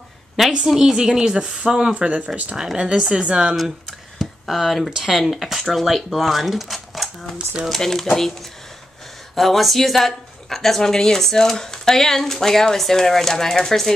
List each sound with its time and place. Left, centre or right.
0.7 s speech: centre
2.0 s speech: right
2.5 s speech: centre
3.3 s speech: centre
4.2 s a sound: centre
4.9 s speech: centre
7.8 s speech: centre
9.3 s speech: centre